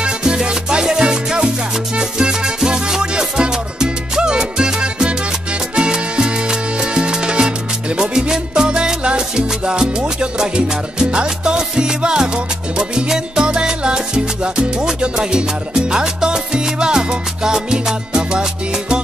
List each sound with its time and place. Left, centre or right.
0.0 s music: centre
5.8 s salsa music: centre
8.0 s music: centre
9.7 s salsa music: centre